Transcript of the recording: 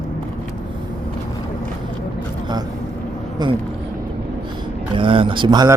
Ha? Yan, si Mahal na.